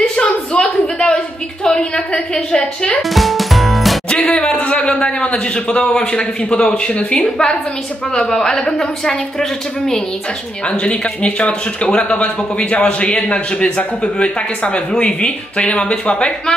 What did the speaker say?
1000 złotych wydałeś Wiktorii na takie rzeczy? Dziękuję bardzo za oglądanie, mam nadzieję, że podobał wam się taki film. Podobał ci się ten film? Bardzo mi się podobał, ale będę musiała niektóre rzeczy wymienić. Aż mnie. Angelika mnie chciała troszeczkę uratować, bo powiedziała, że jednak, żeby zakupy były takie same w Louis V, to ile ma być łapek? Ma